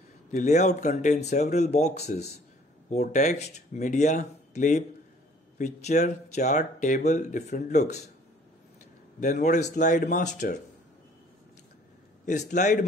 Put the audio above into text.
The layout contains several boxes for text, media, clip, picture, chart, table, different looks. Then what is Slide Master? A slide